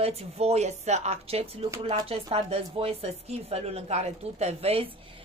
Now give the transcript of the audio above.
Dă-ți voie să accepti lucrul acesta, dă-ți voie să schimbi felul în care tu te vezi.